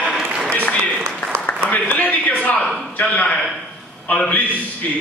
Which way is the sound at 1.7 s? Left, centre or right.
Left.